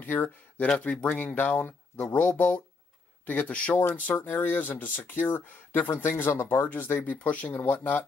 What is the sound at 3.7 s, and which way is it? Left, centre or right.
Speech, left.